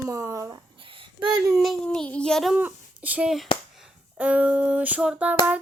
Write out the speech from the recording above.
Böyle yarım şey şortlar vardı.